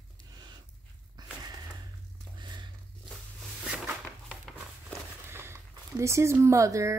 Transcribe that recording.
This is Mother.